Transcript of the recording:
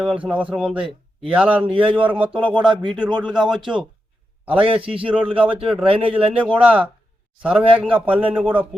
అవసరం ఉంది. ఇవాళ నియోజకవర్గం మొత్తంలో కూడా బీటీ రోడ్లు కావచ్చు, అలాగే సీసీ రోడ్లు కావచ్చు, డ్రైనేజీలు అన్నీ కూడా శరవేగంగా పనులన్నీ కూడా.